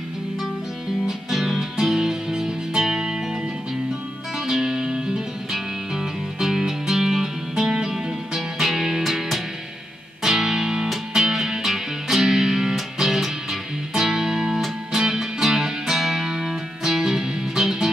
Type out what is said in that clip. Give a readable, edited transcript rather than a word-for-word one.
(no speech)